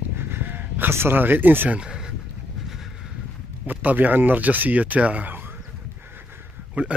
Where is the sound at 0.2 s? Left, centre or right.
Right.